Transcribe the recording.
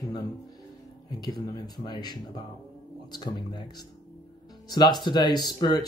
Them and giving them information about what's coming next. So that's today's spiritual.